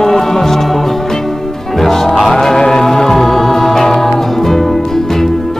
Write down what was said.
Must fork, this I know.